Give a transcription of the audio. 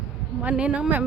วันนี้น้องแหม่ม